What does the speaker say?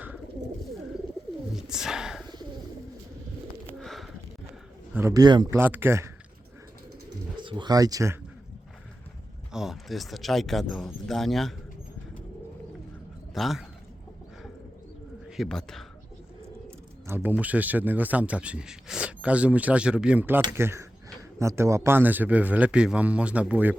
Nic. Robiłem klatkę. Słuchajcie. O, to jest ta czajka do oddania. Ta? Chyba ta. Albo muszę jeszcze jednego samca przynieść. W każdym bądź razie robiłem klatkę na te łapane, żeby lepiej wam można było je.